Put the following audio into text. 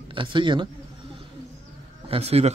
ऐसे ही है ना, ऐसे ही रख।